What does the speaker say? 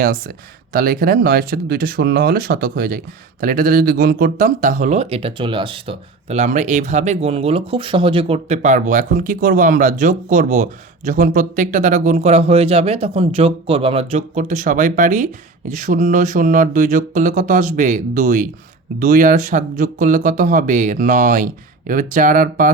আছে। তাহলে এখানে 9-এর সাথে দুইটা শূন্য হলে শতক হয়ে যায়। তাহলে এটা দ্বারা যদি গুণ করতাম তাহলে এটা চলে আসতো। তাহলে আমরা এইভাবে গুণগুলো খুব সহজে করতে পারবো। এখন কি করব আমরা? যোগ করব। যখন প্রত্যেকটা দ্বারা গুণ করা হয়ে যাবে তখন যোগ করব। আমরা যোগ করতে সবাই পারি। এই যে 0 0 আর 2 যোগ করলে কত আসবে? 2। 2 আর 7 যোগ করলে কত হবে? 9। এভাবে 4 আর 5।